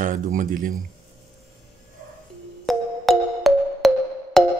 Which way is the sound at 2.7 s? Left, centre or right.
Centre.